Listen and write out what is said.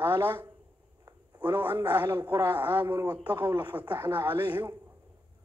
Tacaala: walow ana ahla alquraa aamanuu wattaqow lafataxnaa calayhim.